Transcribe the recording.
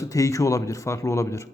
T2 olabilir, farklı olabilir.